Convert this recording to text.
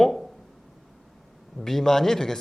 미만이 되겠습니다.